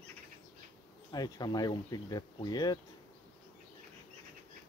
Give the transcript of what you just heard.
Aici mai e un pic de puiet.